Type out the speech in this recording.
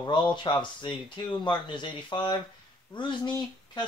Overall, Travis is 82, Martin is 85, Rusney,